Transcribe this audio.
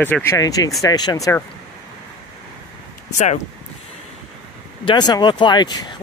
Is there changing stations here? So, doesn't look like